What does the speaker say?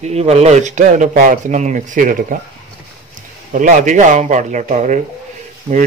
ഈ വെള്ളം ഒഴിച്ചിട്ട് അതിന്റെ പാകത്തിനൊന്ന് മിക്സ് ചെയ്തെടുക്കാം. വെള്ളം അധികം ആവാൻ പാടില്ല കേട്ടോ, ഒരു.